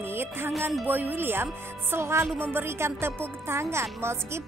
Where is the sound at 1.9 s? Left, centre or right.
Right.